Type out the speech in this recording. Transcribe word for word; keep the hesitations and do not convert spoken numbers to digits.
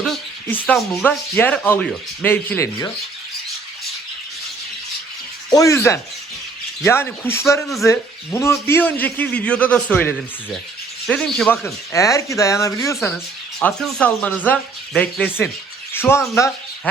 İstanbul'da yer alıyor, mevkileniyor. O yüzden yani kuşlarınızı, bunu bir önceki videoda da söyledim size. Dedim ki bakın, eğer ki dayanabiliyorsanız atın salmanıza, beklesin. Şu anda